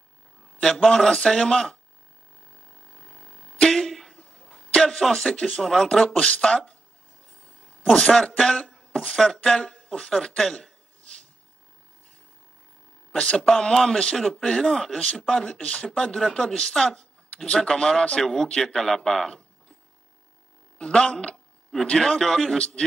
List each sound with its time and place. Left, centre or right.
0.6 s a man's voice: centre
2.5 s a sound: centre
3.7 s a sound: centre
4.8 s speech: centre
5.3 s speech: left
5.6 s a man's voice: centre
6.0 s speech: left
7.4 s a sound: left
8.4 s a man's voice: centre
13.1 s a man's voice: left
15.9 s a man's voice: centre
20.7 s a man's voice: left
22.6 s speech: left